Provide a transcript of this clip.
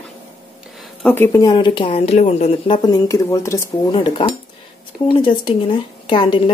Okay, ഇപ്പം ഞാനൊരു candle കൊണ്ടുവന്നിട്ടുണ്ട്. അപ്പോൾ നിങ്ങൾക്ക് ഇതുപോലത്തെ ഒരു സ്പൂൺ എടുക്കാം. സ്പൂണ് ജസ്റ്റ് ഇങ്ങനെ ക്യാൻഡിലിന്റെ